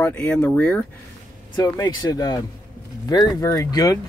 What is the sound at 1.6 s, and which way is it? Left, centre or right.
Speech, left.